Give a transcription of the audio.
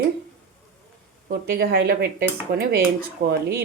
పూర్తిగా హైలో పెట్టేసుకొని వేయించుకోవాలి.